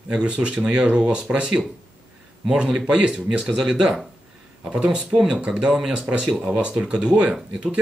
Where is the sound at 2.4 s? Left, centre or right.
Centre.